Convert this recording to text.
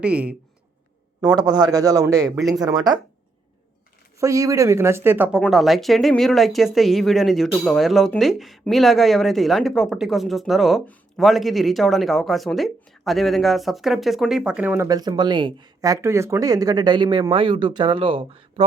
116 గజాల ఉండే బిల్డింగ్స్ అనమాట. సో ఈ వీడియో మీకు నచ్చితే తప్పకుండా లైక్ చేయండి. మీరు లైక్ చేస్తే ఈ వీడియో అనేది యూట్యూబ్లో వైరల్ అవుతుంది. మీలాగా ఎవరైతే ఇలాంటి ప్రాపర్టీ కోసం చూస్తున్నారో వాళ్ళకి ఇది రీచ్ అవ్వడానికి అవకాశం ఉంది. అదేవిధంగా సబ్స్క్రైబ్ చేసుకోండి, పక్కనే ఉన్న బెల్ సింబల్ని యాక్టివ్ చేసుకోండి. ఎందుకంటే డైలీ మేము మా యూట్యూబ్ ఛానల్లో.